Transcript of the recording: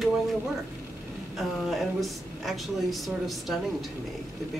Doing the work. And it was actually sort of stunning to me, the